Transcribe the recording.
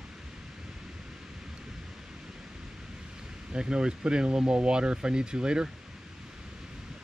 I can always put in a little more water if I need to later.